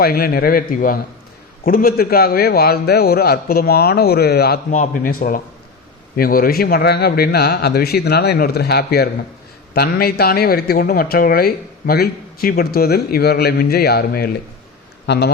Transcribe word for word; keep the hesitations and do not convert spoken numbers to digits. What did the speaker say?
அவங்களே நிறைவேற்றிக்குவாங்க. குடும்பத்திற்காகவே வாழ்ந்த ஒரு அற்புதமான ஒரு ஆத்மா அப்படின்னே சொல்லலாம். இவங்க ஒரு விஷயம் பண்ணுறாங்க அப்படின்னா அந்த விஷயத்தினால இன்னொருத்தர் ஹாப்பியாக இருக்கணும். தன்னைத்தானே வருத்தி கொண்டு மற்றவர்களை மகிழ்ச்சிப்படுத்துவதில் இவர்களை மிஞ்ச யாருமே இல்லை. அந்த.